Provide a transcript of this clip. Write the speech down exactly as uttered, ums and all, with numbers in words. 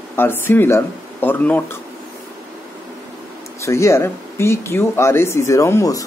Are similar or not. So here P Q R S is a rhombus.